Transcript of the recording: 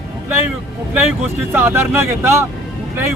कुठल्याही गोष्टीचा आधार न घेता कुठल्याही.